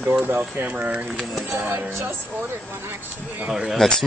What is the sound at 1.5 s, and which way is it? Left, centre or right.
Speech, right.